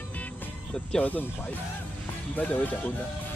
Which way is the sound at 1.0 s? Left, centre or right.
Left.